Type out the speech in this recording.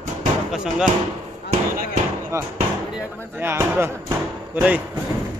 टक्कसँग। यहाँ हाम्रो पुरै।